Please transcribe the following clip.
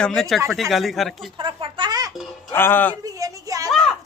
हमने चटपटी गाली खा रखी। फर्क पड़ता है। हाँ। भी ये नहीं कि।